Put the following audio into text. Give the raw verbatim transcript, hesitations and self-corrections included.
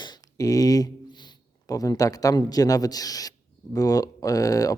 I powiem tak, tam gdzie nawet było e,